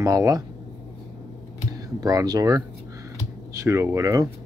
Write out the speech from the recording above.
Mala, Bronzor, Sudowoodo.